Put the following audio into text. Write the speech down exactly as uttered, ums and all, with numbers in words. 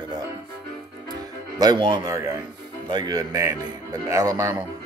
It up. They won their game. They good and dandy. But Alabama,